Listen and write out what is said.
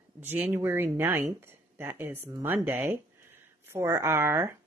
January 9th, that is Monday, for our